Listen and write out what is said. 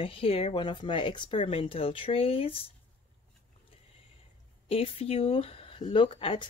Here, one of my experimental trays. If you look at